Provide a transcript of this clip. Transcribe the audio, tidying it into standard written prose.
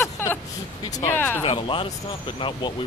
We talked about a lot of stuff, but not what we